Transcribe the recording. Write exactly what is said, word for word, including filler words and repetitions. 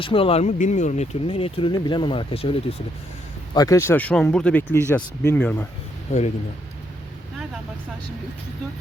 Açmıyorlar mı bilmiyorum ne türünü ne türünü bilemem arkadaşlar, öyle diyorsun. Arkadaşlar şu an burada bekleyeceğiz. Bilmiyorum ha. Öyle diyeyim ya. Nereden baksan şimdi üç yüz dört.